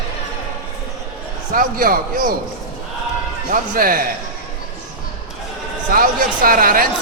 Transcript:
Saugiok, już. Dobrze. Saugiok Sara, ręce.